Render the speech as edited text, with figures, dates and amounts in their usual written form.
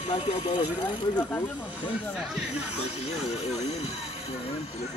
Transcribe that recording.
Mas a bola como foi jogou.